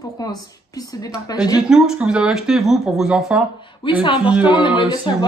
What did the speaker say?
Pour qu'on puisse se départager. Et dites-nous ce que vous avez acheté, vous, pour vos enfants. Oui, c'est important, on aimerait bien savoir.